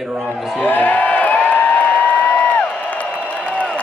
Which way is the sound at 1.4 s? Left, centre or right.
Left.